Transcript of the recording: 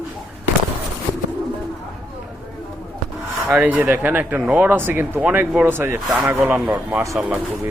আর এই যে দেখেন একটা নর আছে কিন্তু অনেক বড় সাইজের টানা গলার নর, মাশাআল্লাহ খুবই।